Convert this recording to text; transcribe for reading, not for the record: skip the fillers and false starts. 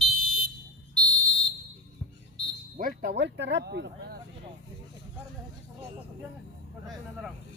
Vuelta, vuelta rápido.